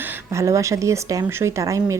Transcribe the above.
ভালোবাসা দিয়ে স্ট্যাম্প সই তারাই।